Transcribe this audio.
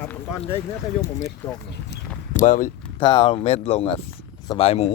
ตอนใหญ่គ្នាទៅយក 1 เมตรចុះ បើถ้าเอาเม็ดลงอ่ะ สบายหมู